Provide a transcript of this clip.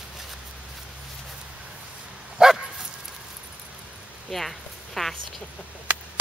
Yeah, fast.